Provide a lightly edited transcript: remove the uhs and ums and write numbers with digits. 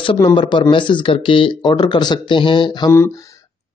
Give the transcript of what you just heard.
WhatsApp number पर message करके order कर सकते हैं। हम।